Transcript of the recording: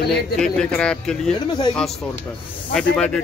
Cake लेकर आए आपके लिए खास तौर पर। Happy birthday.